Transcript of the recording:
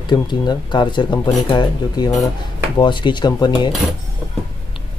Vacuum cleaner Karcher company का है, जो कि हमारा बॉश की कंपनी है।